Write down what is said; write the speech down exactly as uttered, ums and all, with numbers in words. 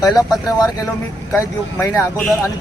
पहिला पत्रव्यवहार केलो मी काही दिव महिने अगोदर आणि.